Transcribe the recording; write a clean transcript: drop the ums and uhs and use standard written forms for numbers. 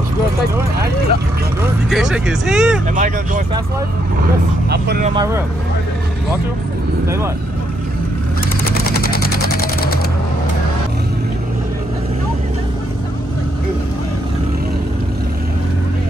You gonna take it? You can't shake his hand. Am I gonna join Fast Life? Yes. I'll put it on my room. You want to? Say what?